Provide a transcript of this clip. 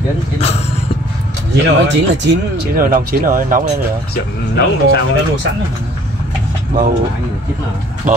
Chín rồi. Chín là chín. Chín rồi, nóng chín rồi, nóng lên rồi. Nấu làm sao nó luộc sẵn rồi. Bầu. Chín rồi.